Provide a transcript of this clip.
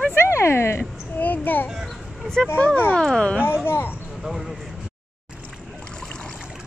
What's it? It's a pool.